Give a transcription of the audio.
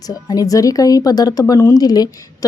आणि जरी काही पदार्थ बनवून दिले.